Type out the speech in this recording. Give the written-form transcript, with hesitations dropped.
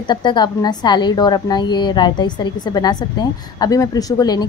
तब तक आप अपना सैलेड और अपना ये रायता इस तरीके से बना सकते हैं। अभी मैं प्रिशु को लेने